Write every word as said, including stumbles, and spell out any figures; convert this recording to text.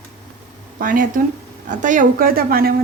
पाण्यातून. आता या उकळत्या पाण्यामध्ये.